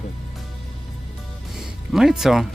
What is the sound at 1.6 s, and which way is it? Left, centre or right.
Music, centre.